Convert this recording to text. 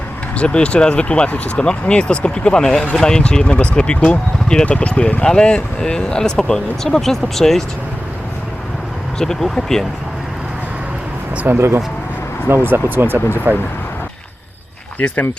Żeby jeszcze raz wytłumaczyć wszystko. No, nie jest to skomplikowane, wynajęcie jednego sklepiku, ile to kosztuje, ale spokojnie, trzeba przez to przejść, żeby był happy end. A swoją drogą, znowu zachód słońca będzie fajny. Jestem.